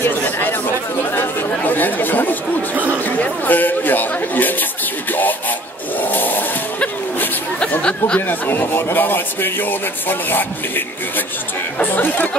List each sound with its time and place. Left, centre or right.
0.2 s chatter: left
1.7 s chatter: left
3.2 s a sound: left
6.1 s a sound: left
8.3 s speech: left
11.8 s speech: left